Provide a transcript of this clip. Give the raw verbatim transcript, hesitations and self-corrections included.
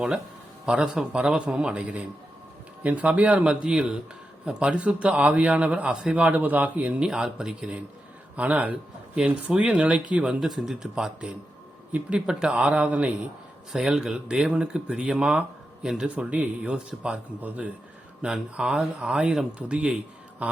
போல பரச பரவசமும் அடைகிறேன். என் சபையார் மத்தியில் பரிசுத்த ஆவியானவர் அசைவாடுவதாக எண்ணி ஆர்ப்பரிக்கிறேன். ஆனால் என் சுய நிலைக்கு வந்து சிந்தித்து பார்த்தேன். இப்படிப்பட்ட ஆராதனை செயல்கள் தேவனுக்கு பிரியமா என்று சொல்லி யோசித்து பார்க்கும்போது நான் ஆயிரம் துதியை.